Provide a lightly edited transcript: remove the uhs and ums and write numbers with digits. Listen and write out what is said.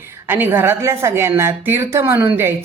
आणि घरातल्या सगळ्यांना तीर्थ म्हणून द्यायचे.